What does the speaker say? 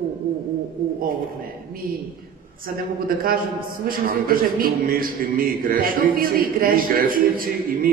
U ovome. Mi, sad ne mogu da kažem, suviše mi da kažem mi misli mi grešnici, pedofili, grešnici i mi.